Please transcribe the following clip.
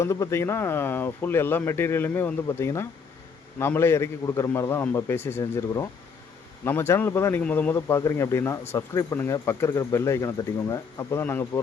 வந்து பார்த்திங்கன்னா ஃபுல் எல்லா மெட்டீரியலுமே வந்து பார்த்திங்கன்னா நாமளே இறக்கி கொடுக்குற மாதிரி தான் நம்ம பேசி செஞ்சுருக்கிறோம். நம்ம சேனல் இப்போ தான் நீங்கள் முத முத பார்க்குறீங்க அப்படின்னா சப்ஸ்கிரைப் பண்ணுங்கள், பக்கம் இருக்கிற பெல் ஐக்கனை தட்டிக்கோங்க. அப்போ தான் நாங்கள் போகிற.